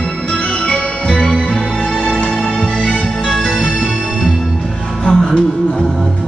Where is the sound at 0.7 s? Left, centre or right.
Left.